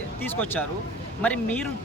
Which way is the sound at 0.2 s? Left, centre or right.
Centre.